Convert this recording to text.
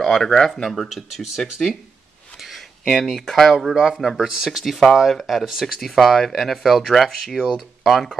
Autograph, number to 260. And the Kyle Rudolph, number 65 out of 65, NFL Draft Shield on-card.